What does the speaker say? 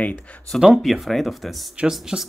So don't be afraid of this. Just